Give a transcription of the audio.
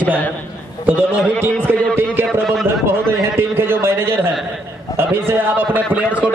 तो दोनों ही टीम्स के जो टीम के प्रबंधक महोदय हैं, टीम के जो मैनेजर हैं, अभी से आप अपने प्लेयर्स को।